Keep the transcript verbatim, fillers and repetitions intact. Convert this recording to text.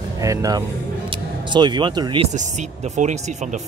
And um, so if you want to release the seat, the folding seat from the